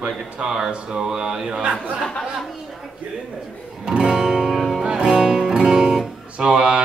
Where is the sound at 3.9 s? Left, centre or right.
Right.